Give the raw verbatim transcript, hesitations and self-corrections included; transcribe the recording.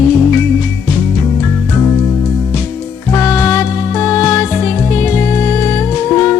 ขาดเธอสิ่งที่เหลือ